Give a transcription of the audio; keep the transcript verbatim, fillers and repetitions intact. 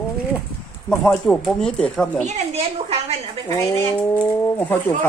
มักหอยจูบบ่มีติครับเนี่ย มีนั่นเดียนลูกค้างมันเอาไป โอ้ ขายแน่ มักหอยจูบ.